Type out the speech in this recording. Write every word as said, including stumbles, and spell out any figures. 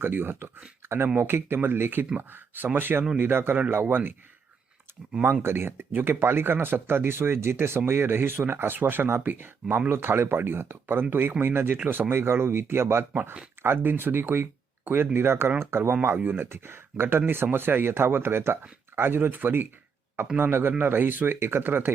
કર્યો હતો અને મૌખિક તેમજ લેખિતમાં સમસ્યાનું નિરાકરણ લાવવાની માંગ કરી હતી. જોકે પાલિકાના સત્તાધીશોએ જે તે સમયે રહીશોને આશ્વાસન આપી મામલો થાળે પાડ્યો હતો, પરંતુ એક મહિના જેટલો સમયગાળો વીત્યા બાદ પણ આજ દિન સુધી કોઈ કોઈ જ નિરાકરણ કરવામાં આવ્યું નથી. ગટરની સમસ્યા યથાવત રહેતા આજરોજ ફરી અપનાનગરના રહીશોએ એકત્ર થઈ.